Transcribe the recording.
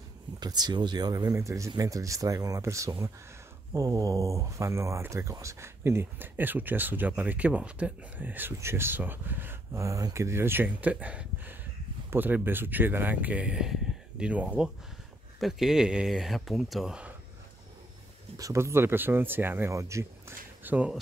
preziosi, ore mentre distraggono la persona o fanno altre cose. Quindi è successo già parecchie volte, è successo anche di recente, potrebbe succedere anche di nuovo, perché appunto soprattutto le persone anziane oggi sono